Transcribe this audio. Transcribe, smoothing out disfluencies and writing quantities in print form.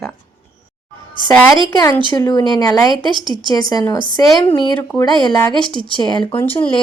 శారీకి అంచులు నేను ఎలా అయితే స్టిచ్ చేశానో సేమ్ మీరు కూడా ఇలాగే స్టిచ్ చేయాలి. కొంచెం.